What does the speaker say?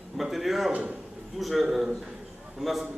Матеріали дуже у нас.